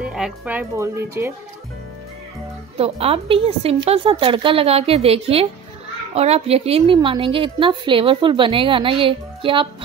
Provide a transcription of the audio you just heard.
Egg fry बोल दीजिए। तो आप भी ये सिंपल सा तड़का लगा के देखिए और आप यकीन नहीं मानेंगे, इतना फ्लेवरफुल बनेगा ना ये कि आप।